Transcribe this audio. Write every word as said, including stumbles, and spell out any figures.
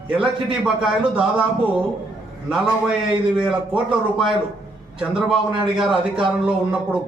Electricity బకాయిలు దాదాపు నలభై ఐదు వేల కోట్ల రూపాయలు చంద్రబాబు నాయుడు గారు అధికారంలో ఉన్నప్పుడు.